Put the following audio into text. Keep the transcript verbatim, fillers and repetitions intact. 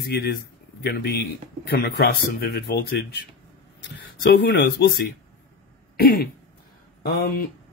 It is going to be coming across some Vivid Voltage. So who knows? We'll see. um.